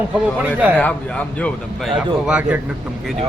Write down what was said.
ખબર પડી જાય. આમ જો તમે ભાઈ, આપણો વાઘ એક નથી, તમે કહેજો.